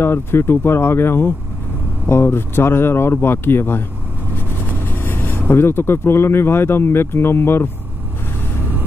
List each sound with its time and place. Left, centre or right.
0.0 s speech: left
4.8 s speech: left